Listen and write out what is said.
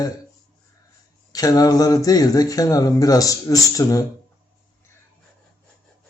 Kenarları değil de kenarın biraz üstünü.